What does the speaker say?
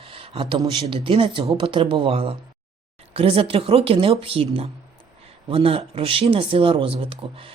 а тому, що дитина цього потребувала. Криза 3 років необхідна. Вона рушійна сила розвитку.